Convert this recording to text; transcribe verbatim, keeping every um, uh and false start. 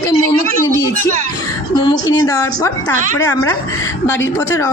মোমো কিনে দিয়েছি। মোমো কিনে দেওয়ার পর তারপরে আমরা বাড়ির পথে।